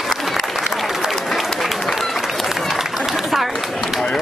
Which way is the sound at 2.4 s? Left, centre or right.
Centre.